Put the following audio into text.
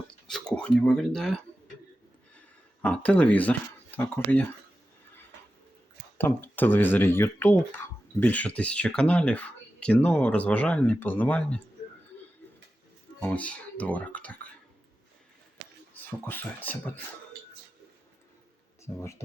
З кухні виглядає. А, телевізор також є. Там в телевізорі YouTube, більше тисячі каналів, кіно, розважальні, познавальні. Ось дворик так. Сфокусується, бо це ваш.